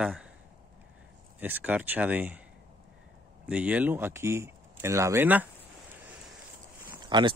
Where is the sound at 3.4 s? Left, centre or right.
Centre.